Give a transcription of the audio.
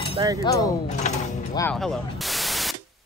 Thank you, bro. Oh, wow. Hello.